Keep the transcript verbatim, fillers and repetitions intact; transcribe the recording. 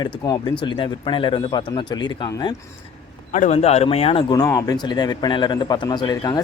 எடுத்துக்கும் அப்படின்னு சொல்லி தான் விற்பனையாளர் வந்து பார்த்தோம்னா சொல்லியிருக்காங்க. மாடு வந்து அருமையான குணம் அப்படின்னு சொல்லி தான் விற்பனையாளர் வந்து பார்த்தோம்னா சொல்லியிருக்காங்க.